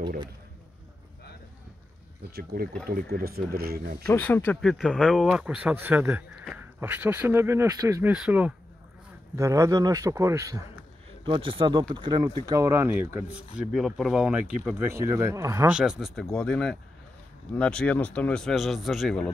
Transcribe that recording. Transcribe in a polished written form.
Urade. Da će koliko toliko da se održi. Znači. To sam te pitao, evo ovako sad sede. A što se ne bi nešto izmislilo da rade nešto korisno? To će sad opet krenuti kao ranije, kad je bila prva ona ekipa 2016. godine. Znači, jednostavno je sve zaživelo.